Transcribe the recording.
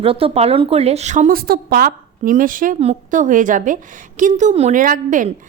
ব্রত পালন করলে সমস্ত পাপ নিমেষে মুক্ত হয়ে যাবে। কিন্তু মনে রাখবেন,